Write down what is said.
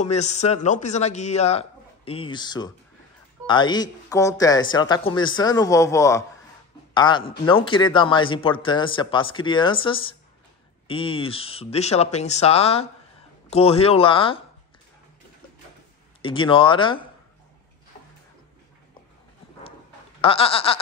Começando, não pisa na guia. Isso. Aí acontece, ela tá começando, vovó, a não querer dar mais importância pras crianças. Isso, deixa ela pensar. Correu lá. Ignora.